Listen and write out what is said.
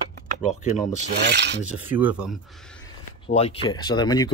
Rocking on the slab. And there's a few of them like it. So then when you